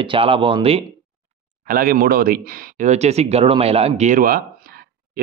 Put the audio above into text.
చాలా బాగుంది. అలాగే మూడవది ఇది వచ్చేసి గరుడ మైల గేరువా.